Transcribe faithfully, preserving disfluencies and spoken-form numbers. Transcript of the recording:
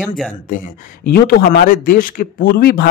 जानते हैं। यूं तो हमारे देश के पूर्वी भाग।